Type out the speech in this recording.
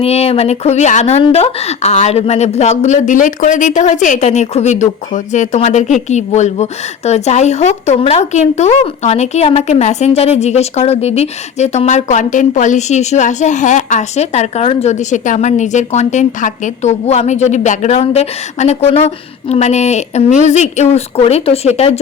নিয়ে মানে খুবই আনন্দ, আর মানে ভ্লগগুলো ডিলিট করে দিতে হয়েছে, এটা নিয়ে খুবই দুঃখ যে তোমাদেরকে কি বলবো। তো যাই হোক, তোমরাও কিন্তু অনেকেই আমাকে মেসেঞ্জারে জিজ্ঞেস করো দিদি যে তোমার content policy issue আসে। হ্যাঁ আসে, তার কারণ যদি সেটা আমার নিজের কন্টেন্ট থাকে, তবু আমি যদি ব্যাকগ্রাউন্ডে মানে কোনো মানে মিউজিক ইউজ করি তো সেটার।